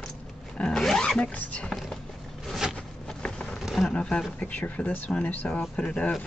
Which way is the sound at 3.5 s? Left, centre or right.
Centre.